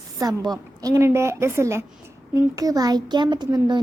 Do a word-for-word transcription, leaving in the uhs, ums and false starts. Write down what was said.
സംഭവം. എങ്ങനെയുണ്ട്? രസമല്ലേ? നിങ്ങൾക്ക് വായിക്കാൻ പറ്റുന്നുണ്ടോ?